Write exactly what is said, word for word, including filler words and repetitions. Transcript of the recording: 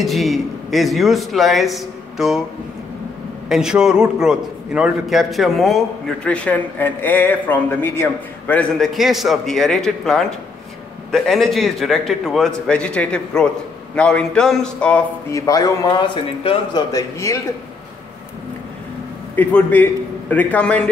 Energy is utilized to ensure root growth in order to capture more nutrition and air from the medium, whereas in the case of the aerated plant, the energy is directed towards vegetative growth. Now, in terms of the biomass and in terms of the yield, it would be recommended.